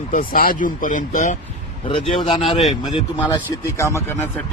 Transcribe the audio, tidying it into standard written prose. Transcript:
6 जून पर्यंत रजेवर जाणार आहे. म्हणजे तुम्हाला शेती कामं करण्यासाठी.